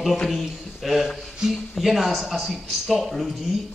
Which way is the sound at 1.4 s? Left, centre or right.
Centre.